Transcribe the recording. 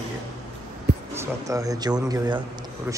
So आता हे जेवून घेऊया.